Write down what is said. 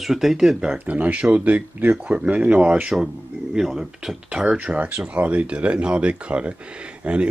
That's what they did back then. I showed the equipment, you know, I showed, you know, the tire tracks of how they did it and how they cut it. And it